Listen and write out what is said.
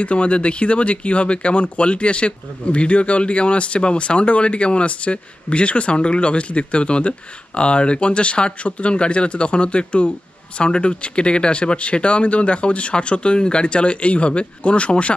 তোমাদের দেখিয়ে দেবো যে কীভাবে কেমন কোয়ালিটি আসে, ভিডিও কোয়ালিটি কেমন আসছে বা সাউন্ডের কোয়ালিটি কেমন আসছে। বিশেষ করে সাউন্ডের কোয়ালিটি অবভিয়াসলি দেখতে হবে তোমাদের। আর 50, 60, 70 জন গাড়ি চালাচ্ছে তখনও তো একটু সাউন্ড একটু কেটে কেটে আসে, বাট সেটাও আমি তোমাদের দেখাবো যে 60-70 জন গাড়ি চালায় এইভাবে কোনো সমস্যা।